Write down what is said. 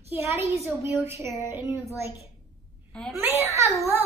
He had to use a wheelchair, and he was like, man, I love.